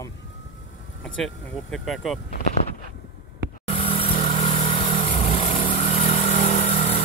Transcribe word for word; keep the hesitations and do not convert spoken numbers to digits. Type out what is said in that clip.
Um, that's it, and we'll pick back up.